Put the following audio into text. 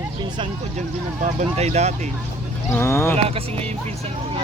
Pinsan ko, dyan din nagbabantay dati. Ah. Wala kasi ngayon pinsan ko.